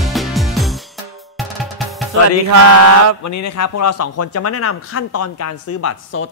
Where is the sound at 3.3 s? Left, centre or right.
Left.